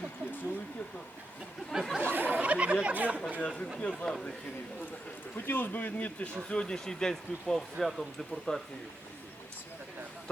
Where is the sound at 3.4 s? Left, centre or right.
Left.